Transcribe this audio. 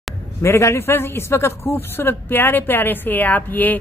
मेरे garden friends, इस वक्त खूबसूरत प्यारे प्यारे से आप ये